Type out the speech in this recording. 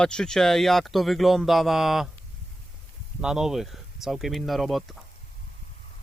Zobaczycie, jak to wygląda na nowych. Całkiem inna robota.